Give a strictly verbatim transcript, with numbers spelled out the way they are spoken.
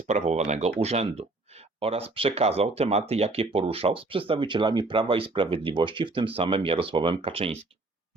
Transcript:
Sprawowanego urzędu oraz przekazał tematy, jakie poruszał z przedstawicielami Prawa i Sprawiedliwości, w tym samym Jarosławem Kaczyńskim.